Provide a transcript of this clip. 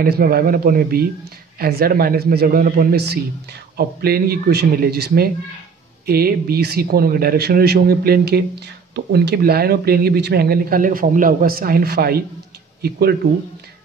Minus में y1 upon में B and Z minus में z1 upon में सी। और प्लेन की इक्वेशन मिले जिसमें A B C कौन होंगे, डायरेक्शन रेशियो होंगे प्लेन के, तो उनके लाइन और प्लेन के बीच में एंगल निकालने का फॉर्मूला होगा sine phi equal to.